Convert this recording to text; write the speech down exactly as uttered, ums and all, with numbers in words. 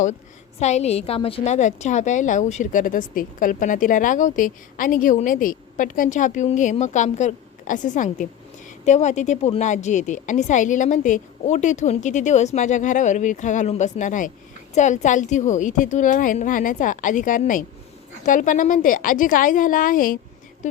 सायली कामाच्या नादात चहा प्यायला उशीर करत असते. कल्पना तिला रागवते आणि घेऊन येते, पटकन चहा पिऊन घे, मग काम कर असं सांगते. तेव्हा तिथे पूर्ण आजी येते आणि सायलीला म्हणते, उठ इथून, किती दिवस माझ्या घरावर विळखा घालून बसणार आहे, चल चालती हो, इथे तुला राह राहण्याचा अधिकार नाही. कल्पना म्हणते, आजी काय झालं आहे?